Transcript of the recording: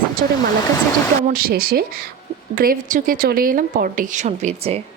চড়ে Malacca city ভ্রমণ শেষে গ্রেভ যুগে চলে এলাম পর্ট ডিকসন বিচে।